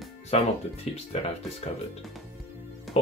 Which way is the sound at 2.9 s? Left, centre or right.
Left.